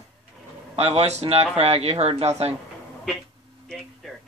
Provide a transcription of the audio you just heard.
My voice did not crack. You heard nothing. Gangster.